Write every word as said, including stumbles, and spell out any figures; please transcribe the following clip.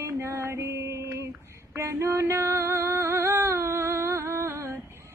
না রে প্রাণনাথ।